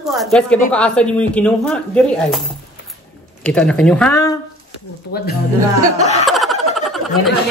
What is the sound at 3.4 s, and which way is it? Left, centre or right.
Speech, centre.